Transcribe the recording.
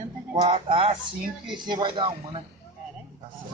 4, ah, 5 e você vai dar uma, né? Tá.